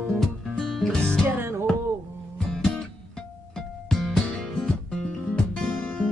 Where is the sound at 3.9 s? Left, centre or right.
Centre.